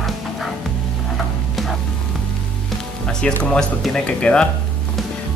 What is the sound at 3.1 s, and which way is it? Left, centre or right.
Music, centre.